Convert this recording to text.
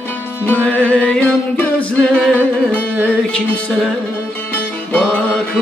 Meyan gözle kimseler bak.